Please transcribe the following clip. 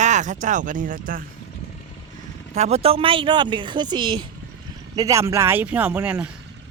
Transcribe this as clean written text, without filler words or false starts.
เขาเจ้ากันนี่ละจ้า ถ้าบ่ตกมาอีกรอบนี่ก็คือสิได้ดำหลายอยู่พี่น้องพวกนั้นนะ